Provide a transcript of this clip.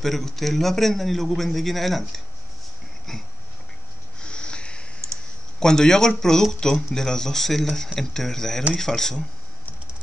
Espero que ustedes lo aprendan y lo ocupen de aquí en adelante. Cuando yo hago el producto de las dos celdas entre verdadero y falso,